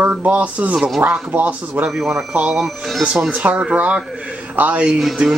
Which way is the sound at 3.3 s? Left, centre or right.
Right.